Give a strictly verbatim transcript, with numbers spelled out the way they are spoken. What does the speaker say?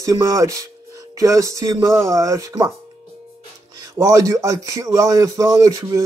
Too much. Just too much. Come on. Why do I keep running from the truth?